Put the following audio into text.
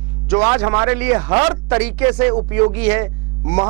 जो आज हमारे लिए हर तरीके से उपयोगी है।